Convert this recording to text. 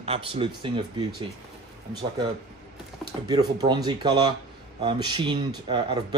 Absolute thing of beauty. It's like a beautiful bronzy color, machined out of